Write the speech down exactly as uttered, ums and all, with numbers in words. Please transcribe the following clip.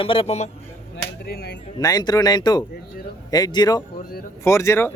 Number చెప్పమ్మా. Nine three nine two Nine three nine two eight zero eight zero four zero four zero.